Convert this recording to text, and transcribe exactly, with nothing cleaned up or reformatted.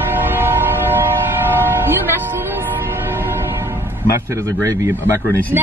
You know mashed potatoes? Mashed potatoes and gravy, macaroni and cheese.